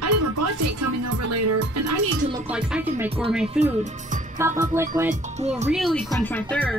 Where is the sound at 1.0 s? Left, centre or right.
Right.